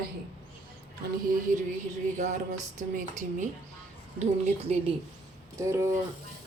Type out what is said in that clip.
आहे. आणि ही हिरवी हिरवीगार मस्त मेथी मी धुवून घेतलेली. तर.